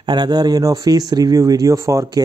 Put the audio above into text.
Another, you know, fees review video for